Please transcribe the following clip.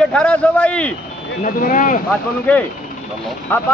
1800 भाई। बात बोलूं के? हाँ।